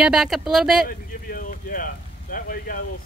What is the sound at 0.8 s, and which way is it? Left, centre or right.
Speech, left.